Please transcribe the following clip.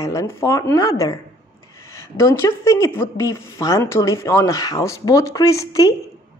Island for another. Don't you think it would be fun to live on a houseboat, Christy?